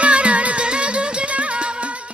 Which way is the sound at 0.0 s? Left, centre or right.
Right.